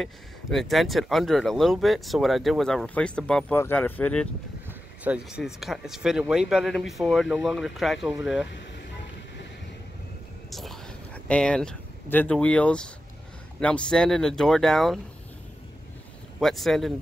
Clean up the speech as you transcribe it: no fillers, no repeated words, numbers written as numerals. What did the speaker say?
And it dented under it a little bit. So what I did was I replaced the bumper, got it fitted. So as you can see, it's fitted way better than before. No longer the crack over there. And did the wheels. Now I'm sanding the door down. Wet sanding the